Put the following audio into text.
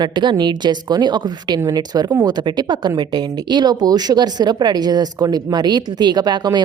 Neat చేసుకొని ఒక 15 minutes వరకు మూత పెట్టి పక్కన పెట్టేయండి. ఈ లోపు sugar syrup ready చేసేసుకోండి. మరీ తీగ పాకం.